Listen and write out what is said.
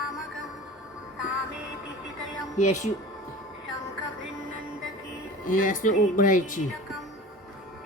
ही अशी उघडायची.